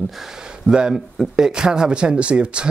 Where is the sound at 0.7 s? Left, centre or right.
Right.